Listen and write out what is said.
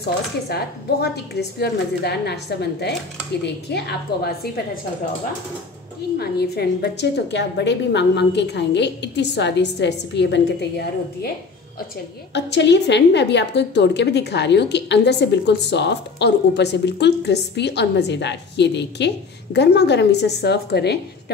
Sauce के साथ बहुत ही क्रिस्पी और मज़ेदार नाश्ता बनता है। ये देखिए, आपको आवाज़ से ही पता चल रहा होगा। यकीन मानिए फ्रेंड, बच्चे तो क्या बड़े भी मांग मांग के खाएंगे, इतनी स्वादिष्ट रेसिपी ये बनके तैयार होती है। और चलिए फ्रेंड, मैं अभी आपको एक तोड़ के भी दिखा रही हूँ कि अंदर से बिल्कुल सॉफ्ट और ऊपर से बिल्कुल क्रिस्पी और मज़ेदार। ये देखिए, गर्मा गर्म इसे सर्व करें।